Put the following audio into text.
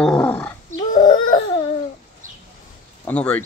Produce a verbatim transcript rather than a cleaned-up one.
I'm not very